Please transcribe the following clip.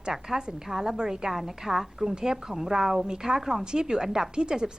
จากค่าสินค้าและบริการนะคะ กรุงเทพของเรามีค่าครองชีพอยู่อันดับที่